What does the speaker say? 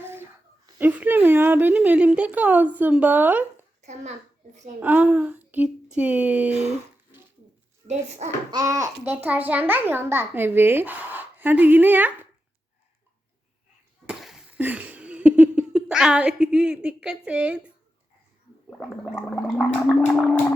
Üfleme ya, benim elimde kalsın bak. Tamam. Üflemiyorum. Aa, gitti. Deterjandan ya ondan. Evet. Hadi yine yap. Ay, dikkat et.